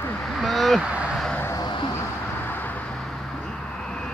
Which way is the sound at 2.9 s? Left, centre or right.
Centre.